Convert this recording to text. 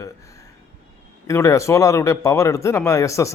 இதோடைய சோலாருடைய பவர் எடுத்து நம்ம எஸ்எஸ்.